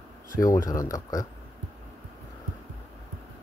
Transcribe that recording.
수영을 잘한다 할까요?